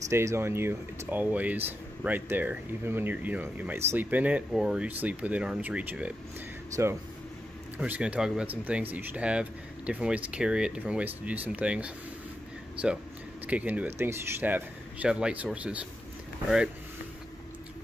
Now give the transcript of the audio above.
Stays on you. It's always right there, even when you might sleep in it or you sleep within arm's reach of it. So we're just going to talk about some things that you should have, different ways to carry it, different ways to do some things. So let's kick into it. Things you should have. You should have light sources. All right.